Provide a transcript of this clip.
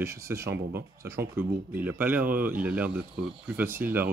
C'est Charbambin, sachant que bon, il a pas l'air, il a l'air d'être plus facile à